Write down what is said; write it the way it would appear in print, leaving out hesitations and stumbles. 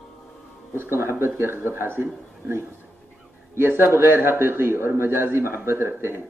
उसको मोहब्बत की हकीकत हासिल नहीं हो सकती। ये सब गैर हकीकी और मजाजी मोहब्बत रखते हैं।